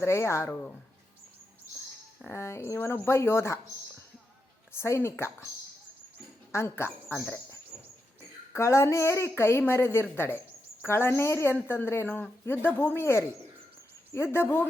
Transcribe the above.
ಯಾರು? ಇವನೊಬ್ಬ ಯೋಧ, ಸೈನಿಕ. ಅಂಕ ಅಂದರೆ ಕಳನೇರಿ ಕೈ ಮರೆದಿರ್ದಡೆ. ಕಳನೇರಿ ಅಂತಂದ್ರೇನು? ಯುದ್ಧ ಭೂಮಿ ಏರಿ, ಯುದ್ಧ ಭೂಮಿ.